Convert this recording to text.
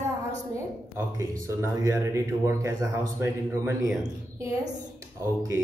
A housemaid. Okay, so now you are ready to work as a housemaid in Romania? Yes. Okay.